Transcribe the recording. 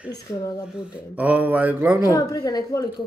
Iskreno da budem. Ovaj, uglavnom. Šta briga, nek voli ko.